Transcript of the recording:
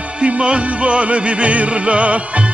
Y más vale vivirla.